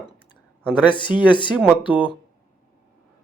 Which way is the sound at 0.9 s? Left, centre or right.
Centre.